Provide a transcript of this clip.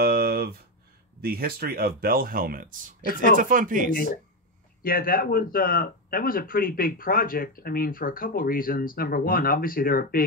Of the history of bell helmets. It's a fun piece. Yeah, that was a pretty big project. I mean, for a couple reasons. Number one, obviously they're a big